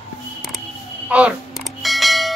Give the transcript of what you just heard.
और।